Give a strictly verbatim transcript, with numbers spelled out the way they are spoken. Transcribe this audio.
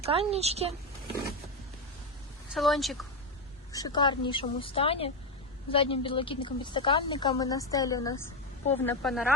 Підстаканнички. Салончик в шикарнішому стані. Заднім підлокітником, підстаканниками. На стелі у нас повна панорама.